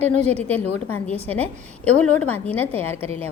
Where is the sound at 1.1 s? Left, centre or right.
Centre.